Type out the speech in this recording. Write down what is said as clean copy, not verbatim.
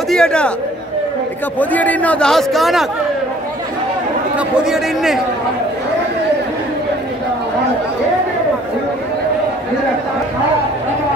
පොදියට එක පොදියට ඉන්නවා දහස් ගාණක්. එක පොදියට ඉන්නේ.